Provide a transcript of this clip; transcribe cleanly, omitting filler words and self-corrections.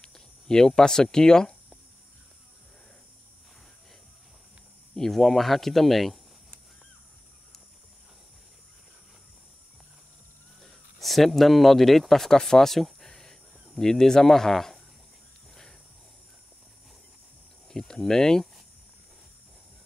E eu passo aqui, ó. E vou amarrar aqui também. Sempre dando nó direito para ficar fácil de desamarrar. Aqui também.